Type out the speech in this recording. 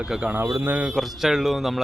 ഒക്കെ കാണാം. അവിടുന്ന് കുറച്ചേ ഉള്ളൂ നമ്മൾ.